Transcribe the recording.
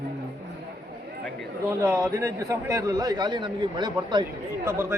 ಈಗ ಒಂದು 15 ದಿವಸ ಮಳೆ ಇರಲಿಲ್ಲ, ಈಗ ಅಲ್ಲಿ ನಮಗೆ ಮಳೆ ಬರ್ತಾ ಇತ್ತು. ಸುತ್ತ ಬರ್ತಾ.